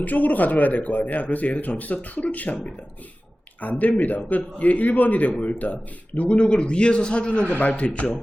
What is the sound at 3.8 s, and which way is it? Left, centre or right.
A man's voice, left.